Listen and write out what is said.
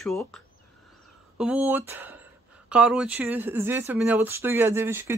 Вот. Короче, здесь у меня вот что я, девочки,